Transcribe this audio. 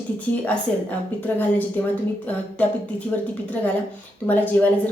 तिथी असेल पित्र घालण्याची तेव्हा तुम्ही त्या तिथीवरती पित्र घाला. तुम्हाला जेवायला जर.